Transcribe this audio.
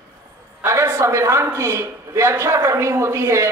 अगर संविधान की व्याख्या करनी होती है।